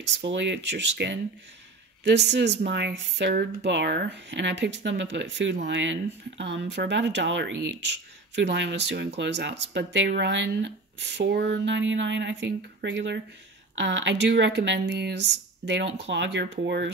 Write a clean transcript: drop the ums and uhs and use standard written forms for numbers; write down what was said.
Exfoliates your skin. This is my third bar, and I picked them up at Food Lion for about $1 each. Food Lion was doing closeouts, but they run $4.99, I think, regular. I do recommend these. They don't clog your pores.